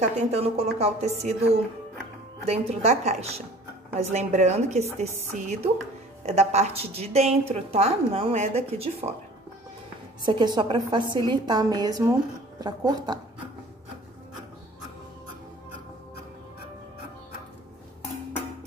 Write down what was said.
Tá tentando colocar o tecido dentro da caixa. Mas lembrando que esse tecido é da parte de dentro, tá? Não é daqui de fora. Isso aqui é só pra facilitar mesmo pra cortar.